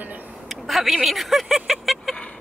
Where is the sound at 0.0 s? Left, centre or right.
Right.